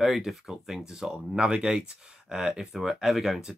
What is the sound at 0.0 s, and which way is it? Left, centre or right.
Speech, centre.